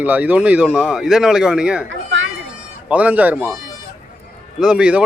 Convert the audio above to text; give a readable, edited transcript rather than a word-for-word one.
இது ஒன்று, இது ஒன்றா? இது என்ன விலைக்கு வாங்குனீங்க? 15,000மா? என்ன தம்பி, இதை?